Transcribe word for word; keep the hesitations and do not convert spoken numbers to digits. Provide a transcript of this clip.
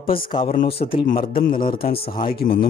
Corpus കാവർണോസത്തിൽ മർദ്ദം നിലനിർത്താൻ സഹായിക്കുമെന്നും.